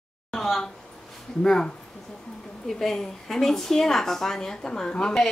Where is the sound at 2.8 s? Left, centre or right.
Centre.